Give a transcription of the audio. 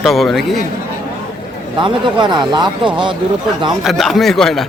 Top হবে নাকি? দামে তো কয় না, লাভ তো হওয়া দূরত্ব, দাম। আর দামে কয় না।